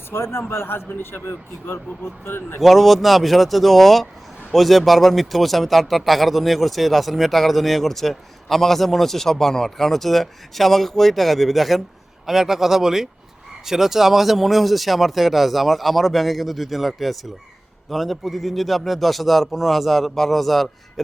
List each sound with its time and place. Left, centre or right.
0.1 s a man's voice: left
2.6 s speech: centre